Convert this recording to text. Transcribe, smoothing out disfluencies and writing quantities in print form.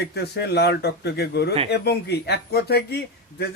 দেখতেছেন লাল টকটকে গরু, এবং কি এক কথায় কি যে।